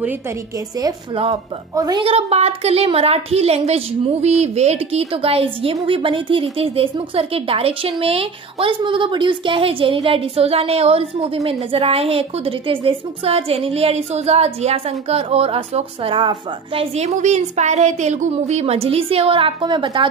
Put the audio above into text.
बुरी तरीके से फ्लॉप। और वहीं अगर आप बात कर ले मराठी language movie wait की, तो गाइज ये मूवी बनी थी रितेश देशमुख सर के डायरेक्शन में और इस मूवी को प्रोड्यूस किया है जेनेलिया डिसोजा ने और इस मूवी में नजर आए हैं खुद रितेश देशमुख सर, जेनेलिया डिसोजा, जिया शंकर और अशोक सराफ। गाइज ये मूवी इंस्पायर है तेलुगु मूवी मझली से और आपको मैं बता